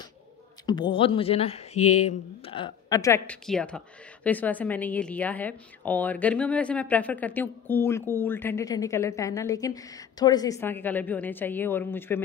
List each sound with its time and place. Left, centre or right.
0.7 s speech: centre
1.8 s speech: left
2.0 s a woman's voice: left